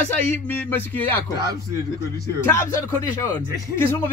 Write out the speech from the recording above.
Sasa hii masikio yako. Terms and conditions. Terms and conditions. Kisungu.